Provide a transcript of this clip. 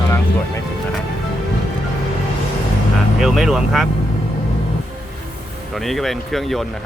ล่างสวยไม่ถึงนะฮะ เอวไม่หลวมครับ ตัวนี้ก็เป็นเครื่องยนต์นะ